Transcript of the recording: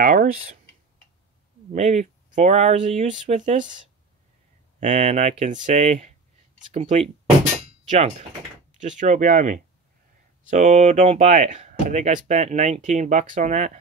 Hours, maybe 4 hours of use with this, and I can say it's complete junk. Just throw it behind me. So don't buy it. I think I spent 19 bucks on that.